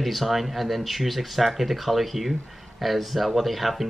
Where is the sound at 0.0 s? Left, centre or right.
Centre.